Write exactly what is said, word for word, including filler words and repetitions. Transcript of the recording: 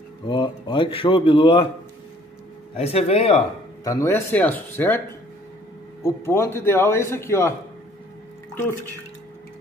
Ó, olha que show, Bilu, ó. Aí você vem, ó, tá no excesso, certo? O ponto ideal é esse aqui, ó. Tuft.